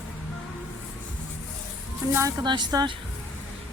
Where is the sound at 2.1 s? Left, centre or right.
Centre.